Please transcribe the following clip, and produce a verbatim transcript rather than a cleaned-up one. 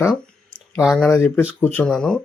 రాగానే చెప్పేసి కూర్చున్నాను.